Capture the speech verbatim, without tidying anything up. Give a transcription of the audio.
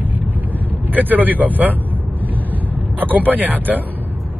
Che te lo dico a fa? Accompagnata.